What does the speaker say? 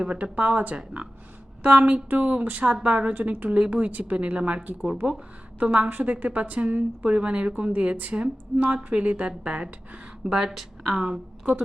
ফ্লেভারটা পাওয়া যায় না। তো আমি একটু স্বাদ বাড়ানোর জন্য একটু লেবুই চিপে নিলাম, আর কি করব। তো মাংস দেখতে পাচ্ছেন পরিমাণ এরকম দিয়েছে, not really that bad, but কত।